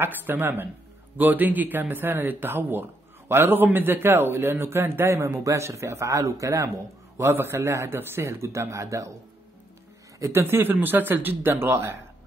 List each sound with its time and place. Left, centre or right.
0.0 s speech: right
7.2 s a man's voice: right
10.3 s a man's voice: right